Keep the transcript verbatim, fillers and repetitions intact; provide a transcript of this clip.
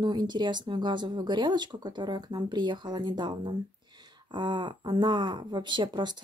Интересную газовую горелочку, которая к нам приехала недавно. Она вообще просто